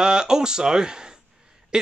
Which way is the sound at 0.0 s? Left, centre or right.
Centre.